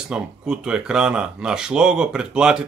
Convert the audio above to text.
Kutu ekrana naš logo, pretplatite.